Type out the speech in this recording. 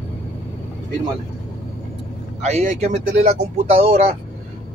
Fírmale. Ahí hay que meterle la computadora.